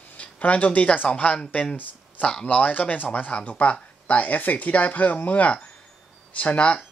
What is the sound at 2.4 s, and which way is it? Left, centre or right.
Speech, left.